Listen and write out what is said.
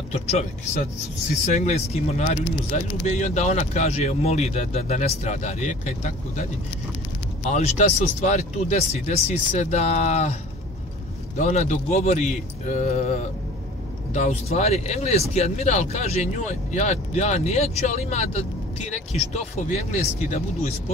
To čovjek. Sad svi se engleski mornari u nju zaljube i onda ona kaže, moli da ne strada rijeka i tako dalje. Ali šta se u stvari tu desi? Desi se da ona dogovori da u stvari engleski admiral kaže njoj: Ja neću, ali ima da ti neki štofovi engleski da budu.